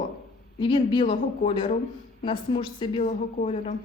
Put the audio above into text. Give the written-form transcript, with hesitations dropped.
І він білого кольору, на смужці білого кольору.